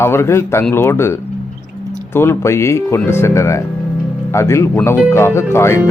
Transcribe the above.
அவர்கள் தங்களோடு தோல் பையை கொண்டு சென்றனர். அதில் உணவுக்காக காய்ந்த